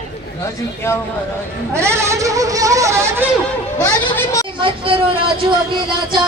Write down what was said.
राजू क्या हुआ राजू? अरे राजू को क्या हुआ? राजू, राजू की मत करो राजू, अभी लाचार।